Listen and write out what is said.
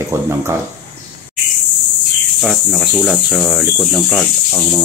Likod ng card. At nakasulat sa likod ng card ang mga